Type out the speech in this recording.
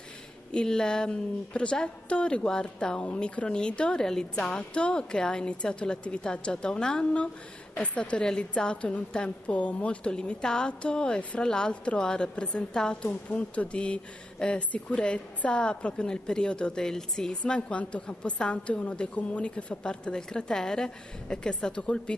Il progetto riguarda un micronido realizzato che ha iniziato l'attività già da un anno, è stato realizzato in un tempo molto limitato e fra l'altro ha rappresentato un punto di sicurezza proprio nel periodo del sisma, in quanto Camposanto è uno dei comuni che fa parte del cratere e che è stato colpito.